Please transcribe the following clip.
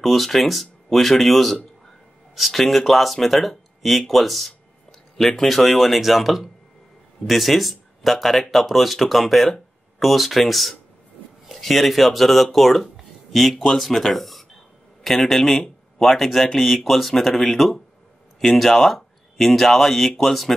Two strings, we should use string class method equals. Let me show you one example. This is the correct approach to compare two strings. Here if you observe the code, equals method. Can you tell me what exactly equals method will do in Java? In Java, equals method